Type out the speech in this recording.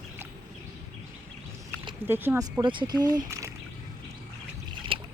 দেখি মাছ পড়েছে কি।